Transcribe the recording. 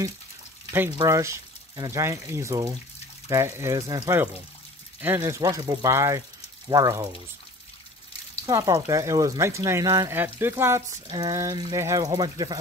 Paintbrush and a giant easel that is inflatable and it's washable by water hose. So I bought that. It was $19.99 at Big Lots, and they have a whole bunch of different